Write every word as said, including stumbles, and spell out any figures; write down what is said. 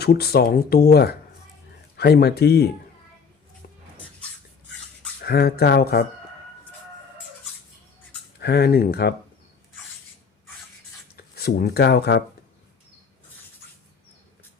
ชุด สอง ตัว ให้มาที่ ห้าเก้า ครับ ห้าหนึ่ง ครับ ศูนย์เก้า ครับ